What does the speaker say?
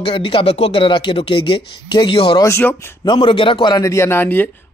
Ndikambe kuongerera kĩndũ kĩngĩ kĩgiĩ ũhoro ũcio, no mũndũ ũngĩenda kwaranĩria naniĩ.